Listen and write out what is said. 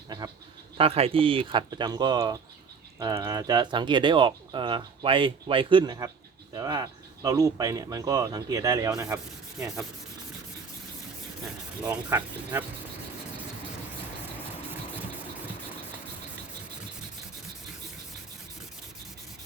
นะครับ ถ้าใครที่ขัดประจำก็ จะสังเกตได้ออก ไวขึ้นนะครับ แต่ว่าเราลูบไปเนี่ยมันก็สังเกตได้แล้วนะครับ เนี่ยครับ ลองขัดนะครับ